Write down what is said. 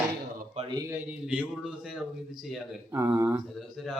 പണി കഴിഞ്ഞ് ലീവുള്ള ദിവസേ നമുക്ക് ഇത് ചെയ്യാൻ കഴിയും. ചില ദിവസം.